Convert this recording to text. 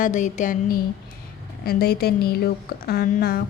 दैत्यांनी लोकांना.